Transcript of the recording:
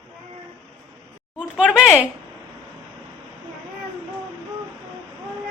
বুট পরবে?